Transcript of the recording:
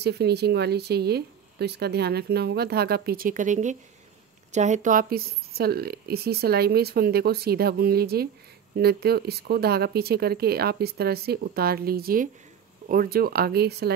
से फिनिशिंग वाली चाहिए तो इसका ध्यान रखना होगा। धागा पीछे करेंगे, चाहे तो आप इसी सिलाई में इस फंदे को सीधा बुन लीजिए, नहीं तो इसको धागा पीछे करके आप इस तरह से उतार लीजिए और जो आगे सिलाई।